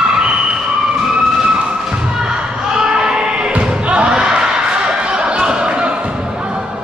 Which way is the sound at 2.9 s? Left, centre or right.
Centre.